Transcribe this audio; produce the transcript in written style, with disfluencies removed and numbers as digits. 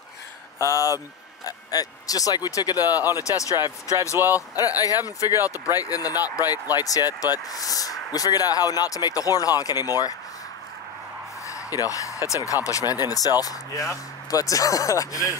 Just like we took it on a test drive, drives well. I haven't figured out the bright and the not bright lights yet, but we figured out how not to make the horn honk anymore. You know, that's an accomplishment in itself. Yeah. But it is.